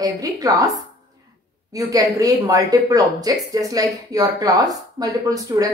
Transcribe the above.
Every class, you can create multiple objects, just like your class, multiple students.